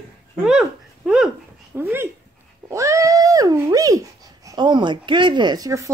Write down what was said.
Woo, woo, wee, woo, wee. Oh my goodness, you're